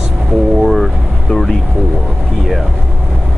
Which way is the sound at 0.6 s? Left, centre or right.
Centre.